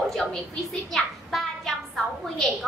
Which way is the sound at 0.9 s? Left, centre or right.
Centre.